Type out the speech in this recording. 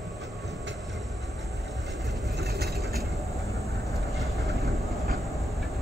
(no speech)